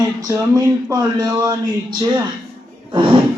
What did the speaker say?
જમીન પણ લેવાની છે.